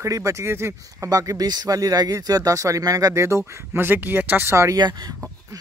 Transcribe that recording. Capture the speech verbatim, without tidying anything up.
खड़ी बच गई थी और बाकी बीस वाली रह गई थी और दस वाली मैंने कहा दे दो, मज़े की अच्छा साड़ी है।